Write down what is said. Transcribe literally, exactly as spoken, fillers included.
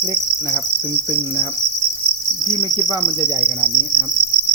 ล็กๆนะครับ ตึงๆนะครับ ที่ไม่คิดว่ามันจะใหญ่ขนาดนี้นะครับ